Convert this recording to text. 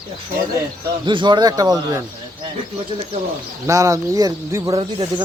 200 ওয়াটের একটা বাল্ব দিবেন। না না, ইয়ের দুই বোর্ডের দুইটা দিবেন।